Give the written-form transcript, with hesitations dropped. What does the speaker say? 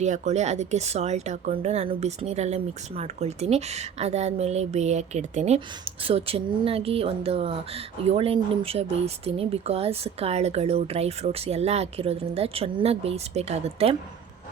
ಹಾಕ್ಕೊಳ್ಳಿ. ಅದಕ್ಕೆ ಸಾಲ್ಟ್ ಹಾಕ್ಕೊಂಡು ನಾನು ಬಿಸಿನೀರಲ್ಲೇ ಮಿಕ್ಸ್ ಮಾಡ್ಕೊಳ್ತೀನಿ. ಅದಾದಮೇಲೆ ಬೇಯೋಕ್ಕಿಡ್ತೀನಿ. ಸೊ ಚೆನ್ನಾಗಿ ಒಂದು 7-8 ನಿಮಿಷ ಬೇಯಿಸ್ತೀನಿ, because ಕಾಳುಗಳು, ಡ್ರೈ ಫ್ರೂಟ್ಸ್ ಎಲ್ಲ ಹಾಕಿರೋದ್ರಿಂದ ಚೆನ್ನಾಗಿ ಬೇಯಿಸಬೇಕಾಗುತ್ತೆ.